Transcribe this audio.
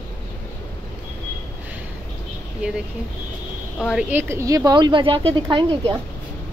ये देखिए, और एक ये बाउल बजा के दिखाएंगे क्या?